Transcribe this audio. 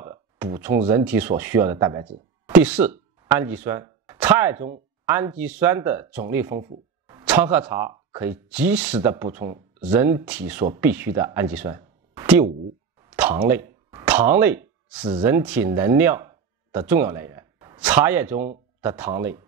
的补充人体所需要的蛋白质。第四，氨基酸。茶叶中氨基酸的种类丰富，常喝茶可以及时的补充人体所必需的氨基酸。第五，糖类。糖类是人体能量的重要来源，茶叶中的糖类。